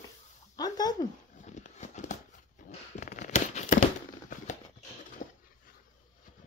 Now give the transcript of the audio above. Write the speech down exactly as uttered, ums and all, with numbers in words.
I'm done.